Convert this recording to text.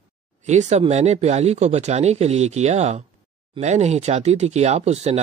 ये सब मैंने प्याली को बचाने के लिए किया। मैं नहीं चाहती थी कि आप उससे।